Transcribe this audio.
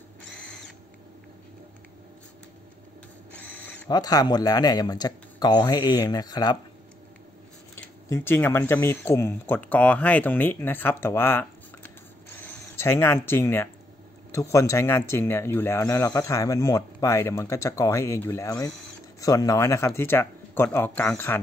เพราะถ่ายหมดแล้วเนี่ยมันจะกอให้เองนะครับ จริงๆอ่ะมันจะมีกลุ่มกดกอให้ตรงนี้นะครับแต่ว่า ใช้งานจริงเนี่ย ทุกคนใช้งานจริงเนี่ยอยู่แล้วนะเราก็ถ่ายมันหมดไปเดี๋ยวมันก็จะกอให้เองอยู่แล้วไม่ส่วนน้อยนะครับที่จะกดออกกลางคัน